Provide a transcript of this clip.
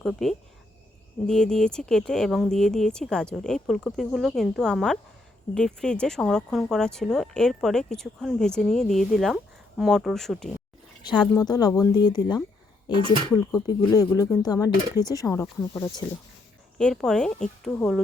Copy দিয়ে দিয়েছি কেটে এবং দিয়ে দিয়েছি গাজর। এই ফুলকপিগুলো কিন্তু আমার ডিপ ফ্রিজে সংরক্ষণ করা ছিল। এরপরে কিছুক্ষণ ভেজে নিয়ে দিয়ে দিলাম মটরশুঁটি, স্বাদ মতো লবণ দিয়ে দিলাম। এই যে ফুলকপিগুলো, এগুলো কিন্তু আমার ডিপ ফ্রিজে সংরক্ষণ করা ছিল। এরপরে একটু হলুদ।